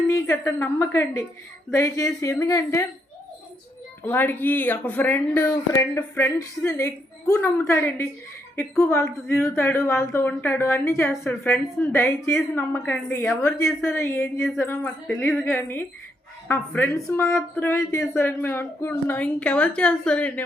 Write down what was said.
గట్ట నమ్మకండి దయచేసి. ఎందుకంటే వాడికి ఒక ఫ్రెండ్స్ ఎక్కువ నమ్ముతాడండి, ఎక్కువ వాళ్ళతో తిరుగుతాడు, వాళ్ళతో ఉంటాడు, అన్నీ చేస్తాడు. ఫ్రెండ్స్ని దయచేసి నమ్మకండి. ఎవరు చేశారో ఏం చేశారో మాకు తెలియదు, కానీ ఆ ఫ్రెండ్స్ మాత్రమే చేశారని మేము అనుకుంటున్నాం. ఇంకెవరు చేస్తారండి?